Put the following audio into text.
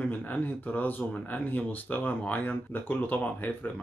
من انهي طراز ومن انهي مستوى معين، ده كله طبعا هيفرق.